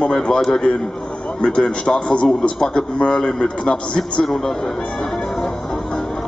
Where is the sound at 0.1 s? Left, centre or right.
Left.